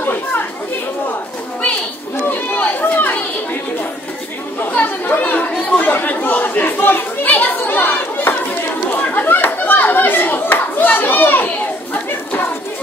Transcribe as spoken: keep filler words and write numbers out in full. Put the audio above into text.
Бий! Не бойся, бий! Руками махай! Бий до. Руками.